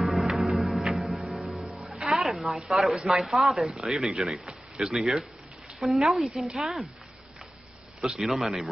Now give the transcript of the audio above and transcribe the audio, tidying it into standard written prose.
Adam, I thought it was my father. Evening, Ginny. Isn't he here? Well, no, he's in town. Listen, you know a man named